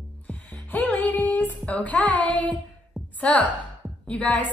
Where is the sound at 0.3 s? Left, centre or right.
Left.